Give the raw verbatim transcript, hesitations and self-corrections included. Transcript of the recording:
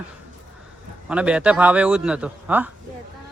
મને બેતે ફાવે એવું જ નહોતું. હા.